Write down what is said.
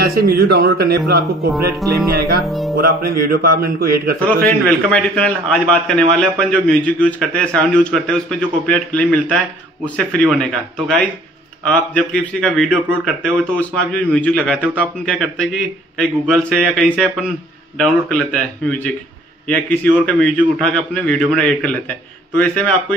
ऐसे music download करने पर आपको कॉपीराइट क्लेम नहीं आएगा और अपने वीडियो पर आप इनको ऐड कर सकते हो। Friend welcome my channel. आज बात करने वाले हैं अपन जो म्यूजिक यूज करते हैं, साउंड यूज करते हैं, उसमें जो कॉपीराइट क्लेम मिलता है उससे फ्री होने का। तो गाइस आप जब किसी का वीडियो अपलोड करते हो तो उसमें आप जो म्यूजिक लगाते हो तो अपन क्या करते हैं कि कहीं गूगल से या कहीं से अपन डाउनलोड कर लेते हैं म्यूजिक, या किसी और का म्यूजिक उठा कर अपने वीडियो में ऐड कर लेते हैं। तो ऐसे में आपको